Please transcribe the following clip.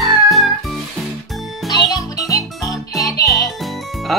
빨간불에는 멈춰야 돼.